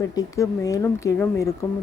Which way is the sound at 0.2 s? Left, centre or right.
Centre.